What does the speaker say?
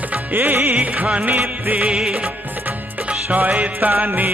এইখানেতে শয়তানে।